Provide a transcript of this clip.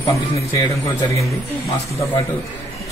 పంపిణీ చేయడం కూడా జరిగింది. మాస్కులతో పాటు.